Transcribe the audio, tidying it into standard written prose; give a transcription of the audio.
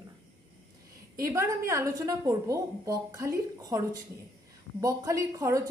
এবার আমি আলোচনা করব বকখালির খরচ নিয়ে। বকখালির খরচ।